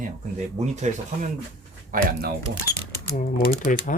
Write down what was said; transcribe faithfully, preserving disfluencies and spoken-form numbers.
해요. 근데 모니터에서 화면 아예 안 나오고. 어, 모니터에서.